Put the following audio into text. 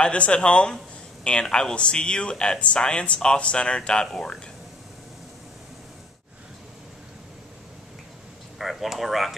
Try this at home, and I will see you at scienceoffcenter.org. All right, one more rocket.